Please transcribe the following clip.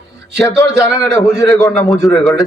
সে তো আর জানে না এটা হুজুরের ঘর না মুজুরের ঘর। এটা।